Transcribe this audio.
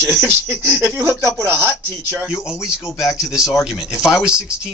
If you hooked up with a hot teacher. You always go back to this argument. If I was 16